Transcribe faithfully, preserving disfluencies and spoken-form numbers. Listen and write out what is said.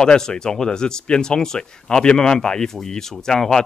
泡在水中，或者是边冲水，然后边慢慢把衣服移除，这样的话。